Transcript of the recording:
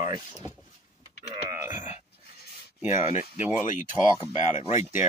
Sorry. Yeah, and they won't let you talk about it right there.